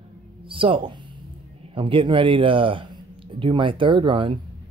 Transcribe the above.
So, I'm getting ready to do my third run.